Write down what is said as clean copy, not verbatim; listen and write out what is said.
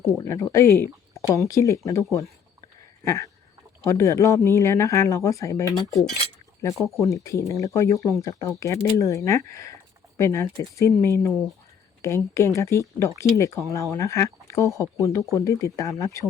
กูดนะทุกเอ้ยของขี้เหล็กนะทุกคน อ่ะ พอเดือดรอบนี้แล้วนะคะ เราก็ใส่ใบมะกรูด แล้วก็คนอีกทีหนึ่งแล้วก็ยกลงจากเตาแก๊สได้เลยนะ เป็นอันเสร็จสิ้นเมนูแกงกะทิดอกขี้เหล็กของเรานะคะ ก็ขอบคุณทุกคนที่ติดตามรับชม